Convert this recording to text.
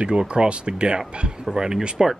To go across the gap, providing your spark.